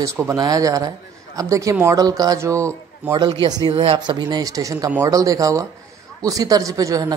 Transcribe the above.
इसको बनाया जा रहा है। अब देखिए मॉडल की असलियत है, आप सभी ने स्टेशन का मॉडल देखा होगा, उसी तर्ज पे जो है।